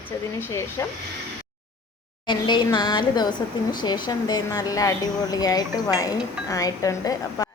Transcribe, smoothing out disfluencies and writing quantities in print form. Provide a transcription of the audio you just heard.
വെച്ചതിന് ശേഷം എന്റെ ഈ 4 ദിവസത്തിന് ശേഷം ദേ നല്ല അടിപൊളിയായിട്ട് വൈൻ ആയിട്ടുണ്ട്. അപ്പോൾ.